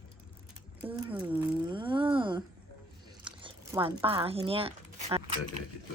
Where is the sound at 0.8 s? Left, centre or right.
Centre.